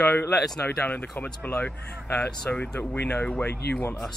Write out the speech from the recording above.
Let us know down in the comments below so that we know where you want us.